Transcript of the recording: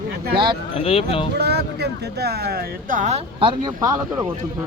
ఎంత చెప్పినావు? అరే నేను పాల కూడా కొడుతుంది.